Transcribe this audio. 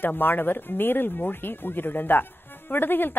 மாணவர் நீரில் மூழ்கி உயிரிழந்தார். விடுதியில்.